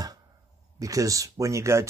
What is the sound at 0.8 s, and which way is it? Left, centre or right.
Speech, right.